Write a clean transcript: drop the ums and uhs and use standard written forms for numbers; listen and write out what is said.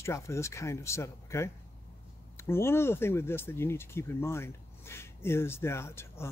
Strap for this kind of setup, okay? One other thing with this that you need to keep in mind is that